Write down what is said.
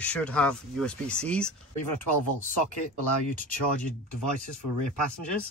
Should have USB-Cs, even a 12-volt socket allow you to charge your devices for rear passengers.